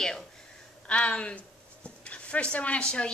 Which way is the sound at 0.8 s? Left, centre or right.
Centre.